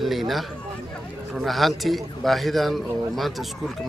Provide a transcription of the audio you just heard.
Celinaynaa run ahaantii baahidan oo maanta iskuulka.